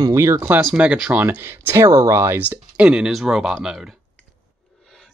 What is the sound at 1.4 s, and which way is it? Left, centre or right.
Speech, right.